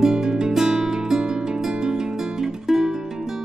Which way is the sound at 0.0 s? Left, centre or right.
Right.